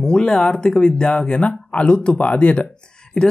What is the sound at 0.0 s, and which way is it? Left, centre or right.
Speech, centre.